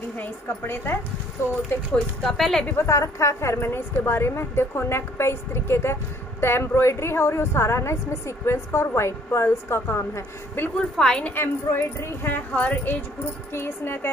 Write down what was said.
है इस कपड़े तै। तो देखो इसका पहले भी बता रखा है खैर मैंने इसके बारे में। देखो नेक पे इस तरीके का तो एम्ब्रॉयडरी है और ये सारा ना इसमें सीक्वेंस का और वाइट पर्ल्स का काम है। बिल्कुल फाइन एम्ब्रॉयडरी है, हर एज ग्रुप की इसने।